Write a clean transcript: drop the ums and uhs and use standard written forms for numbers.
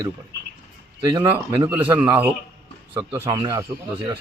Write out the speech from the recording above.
উপরে। সেই জন্য ম্যানিপুলেশন না হোক, সত্য সামনে আসুক, দোষীরা।